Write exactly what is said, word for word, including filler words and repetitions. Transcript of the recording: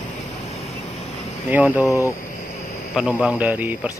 Ini untuk penumpang dari Persib.